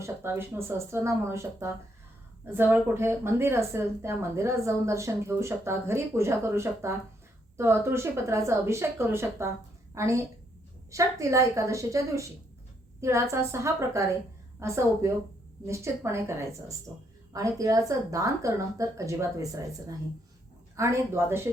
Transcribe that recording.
शकता, विष्णू सहस्त्रनाम म्हणू शकता. जवळ कुठे मंदिर असेल त्या मंदिरात जाऊन दर्शन घेऊ शकता, घरी पूजा करू शकता, तुळशीपत्राचा अभिषेक करू शकता. आणि षटतिला एकादशीच्या दिवशी तिळाचा 6 प्रकारे असा उपयोग निश्चितपणे करायचा असतो. आणि तिळाचं दान करणं तर अजिबात विसरायचं नाही. आणि द्वादशी.